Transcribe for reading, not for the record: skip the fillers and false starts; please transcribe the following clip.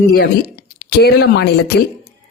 இந்தியாவில் கேரள மாநிலத்தில்.